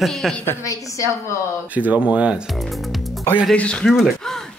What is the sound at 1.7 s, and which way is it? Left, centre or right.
Speech, centre.